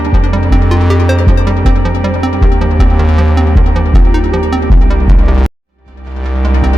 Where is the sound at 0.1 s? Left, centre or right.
Centre.